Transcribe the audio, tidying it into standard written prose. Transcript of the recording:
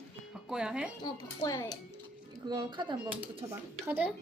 바꿔야 해? 어, 바꿔야 해. 그거 카드 한번 붙여봐. 카드?